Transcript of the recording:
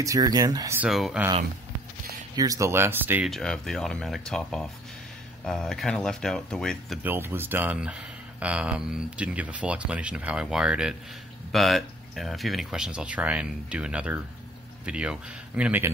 It's here again. So here's the last stage of the automatic top off. I kind of left out the way that the build was done. Didn't give a full explanation of how I wired it, but if you have any questions, I'll try and do another video. I'm going to make